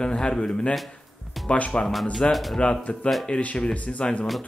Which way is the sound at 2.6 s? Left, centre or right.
Left.